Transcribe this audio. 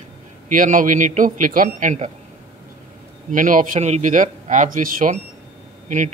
Here now we need to click on enter. Menu option will be there, app is shown. We need